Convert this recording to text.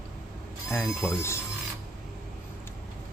And close.